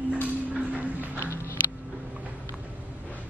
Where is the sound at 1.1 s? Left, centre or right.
Left.